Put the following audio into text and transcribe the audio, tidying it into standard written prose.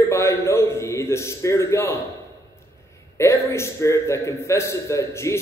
Hereby know ye the Spirit of God. Every spirit that confesseth that Jesus